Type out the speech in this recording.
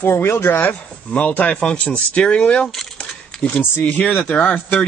Four-wheel drive, multi-function steering wheel. You can see here that there are 30.